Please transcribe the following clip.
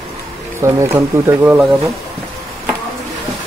তো আমি এখন টুইটারগুলো লাগাবো।